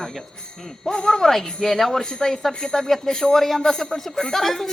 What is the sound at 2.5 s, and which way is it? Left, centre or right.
Speech, centre.